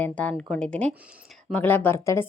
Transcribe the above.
ಅಂತ ಅಂದ್ಕೊಂಡಿದ್ದೀನಿ. ಮಗಳ ಬರ್ತಡೇ.